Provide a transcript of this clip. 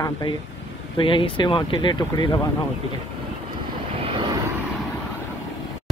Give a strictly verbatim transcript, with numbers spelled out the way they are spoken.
Camp है ये, तो यहीं से वहाँ के लिए टुकड़ी रवाना होती है।